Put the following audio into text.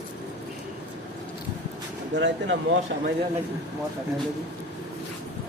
রাইতে না মশা মাইরা লাগি, মশা খাই লাগি।